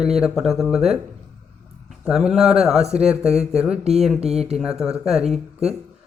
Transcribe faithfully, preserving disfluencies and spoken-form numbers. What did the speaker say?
வெளியிடப்பட்டுள்ளது. தமிழ்நாடு ஆசிரியர் தகுதித் தேர்வு டிஎன்டிஇடி நடத்துவதற்கு அறிவிப்பு.